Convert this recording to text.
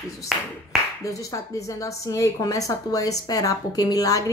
Diz o Senhor. Deus está te dizendo assim: ei, começa a tua esperar, porque milagre.